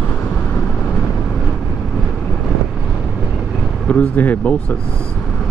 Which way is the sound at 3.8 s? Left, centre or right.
Left.